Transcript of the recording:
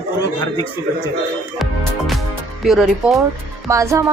पूर्वक हार्दिक शुभेच्छा. Bureau report, माझा.